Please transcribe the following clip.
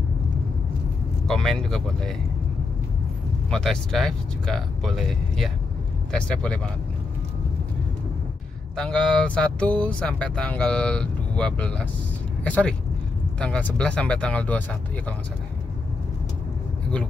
Komen juga boleh. Mau test drive juga boleh ya. Test drive boleh banget. Tanggal 1 sampai tanggal 12. Sorry. Tanggal 11 sampai tanggal 21 ya kalau nggak salah. Gue lupa.